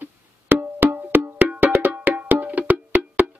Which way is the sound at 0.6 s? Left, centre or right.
Right.